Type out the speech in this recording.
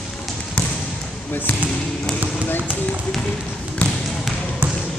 19, 15.